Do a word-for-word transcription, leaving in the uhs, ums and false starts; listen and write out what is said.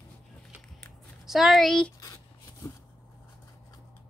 Sorry.